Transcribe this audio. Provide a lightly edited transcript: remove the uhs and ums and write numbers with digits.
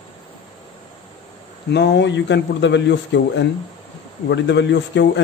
Now you can put the value of Qn. What is the value of Qn?